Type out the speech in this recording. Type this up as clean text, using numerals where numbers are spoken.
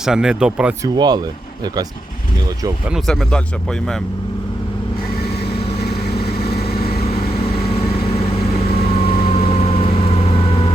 Ще не допрацювали. Якась мілочовка. Ну, це ми далі поймемо.